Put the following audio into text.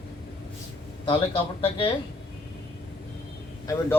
তাহলে কাপড়টাকে আমি।